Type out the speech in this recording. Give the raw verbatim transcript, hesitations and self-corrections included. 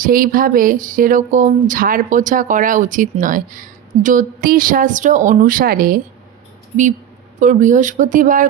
সেইভাবে সেরকম ঝাড় পোছা করা উচিত নয়। জ্যোতিষশাস্ত্র অনুসারে বৃহস্পতিবার।